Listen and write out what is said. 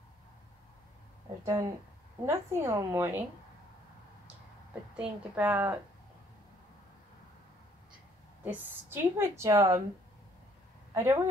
I've done nothing all morning but think about this stupid job. I don't want